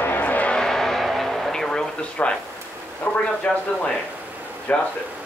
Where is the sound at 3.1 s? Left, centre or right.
Centre.